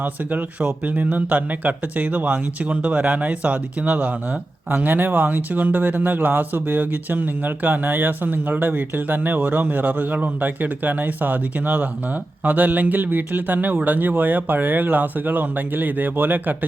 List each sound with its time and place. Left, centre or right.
0.0 s speech: right
3.9 s speech: right